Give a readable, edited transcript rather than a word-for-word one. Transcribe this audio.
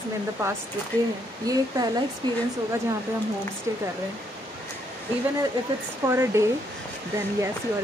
में in the past रुके हैं। ये एक पहला एक्सपीरियंस होगा जहाँ पे हम होम स्टे कर रहे हैं। Even if it's for a day, then yes, you are.